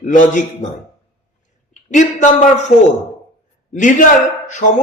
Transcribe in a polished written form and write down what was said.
Logic নয়। Tip number 4, leader.